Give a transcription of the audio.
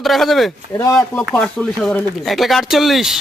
রাখা যাবে? এটাও 1,48,000 হলে দিবে। 1,48,000।